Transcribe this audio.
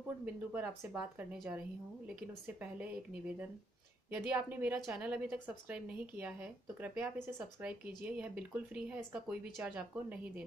बिंदु पर आपसे बात करने जा रही हूँ, लेकिन उससे पहले एक निवेदन। यदि आपने मेरा चैनल अभी तक सब्सक्राइब नहीं किया है तो कृपया आप इसे सब्सक्राइब कीजिए। यह बिल्कुल फ्री है, इसका कोई भी चार्ज आपको नहीं देना।